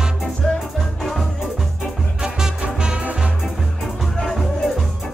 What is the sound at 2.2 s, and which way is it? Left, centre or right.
Music, right.